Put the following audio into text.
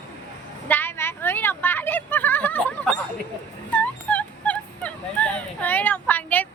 ได้ไหมเฮ้ยขนมปังได้ปลา ได้ เฮ้ยขนมปังได้